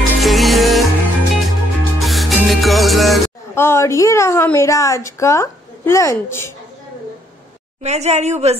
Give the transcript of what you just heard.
Yeah. And it goes like. और ये रहा मेरा आज का लंच। मैं जा रही हूँ।